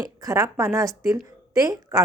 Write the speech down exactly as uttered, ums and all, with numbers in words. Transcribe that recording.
खराब पानं असतील ते काढ.